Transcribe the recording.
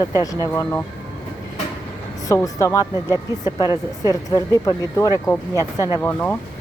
Це теж не воно. Соус томатний для піци, перець, сир твердий, помідори, ні, це не воно.